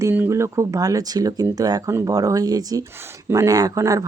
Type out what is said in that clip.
দিনগুলো খুব ভালো ছিল, কিন্তু এখন বড় হয়ে গেছি, মানে এখন আর।